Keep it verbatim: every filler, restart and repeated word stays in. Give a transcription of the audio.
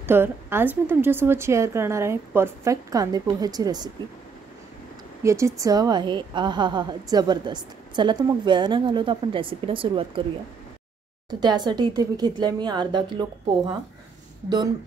तर आज मी तुमच्यासोबत शेअर करणार आहे परफेक्ट कांदे पोह्याची रेसिपी. याची चव आहे आहा हा हा जबरदस्त. चला तर मग वेळ न घालवता आपण रेसिपीला सुरुवात करूया. तर त्यासाठी इथे मी घेतलं आहे मी अर्धा किलो पोहा, दोन.